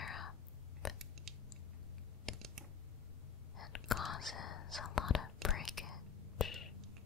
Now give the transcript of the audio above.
Up and causes a lot of breakage.